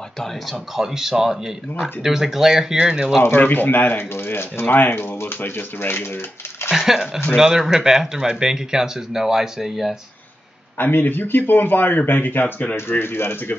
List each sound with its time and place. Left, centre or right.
0.7 s speech: centre
3.2 s speech: left
6.7 s speech: centre
10.8 s a man's voice: left
13.0 s speech: left